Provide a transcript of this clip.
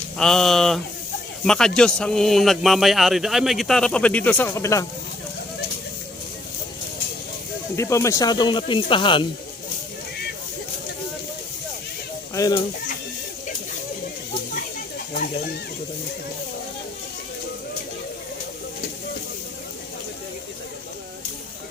Makajos ang nagmamay-ari. Ay, may gitara pa ba dito sa kabila? Hindi pa masyadong napintahan. Ayun o. Yan, dyan. Ito tayo sa.